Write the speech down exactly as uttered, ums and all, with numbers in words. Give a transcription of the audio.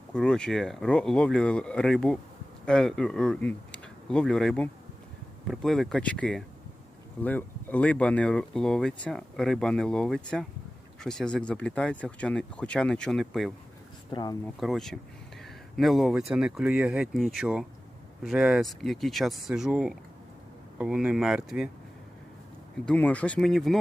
Короче, ро- ловлю рибу. Е, е, е, м, ловлю рибу. Приплили качки. Ли- Либа не р- ловиться, риба не ловиться. Щось язик заплітається, хоча, не, хоча нічого не пив. Странно, короче. Не ловиться, не клює геть нічого. Вже с- який час сижу, а вони мертві. Думаю, щось мені в